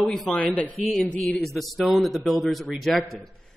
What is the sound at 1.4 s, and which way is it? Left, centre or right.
Speech, centre.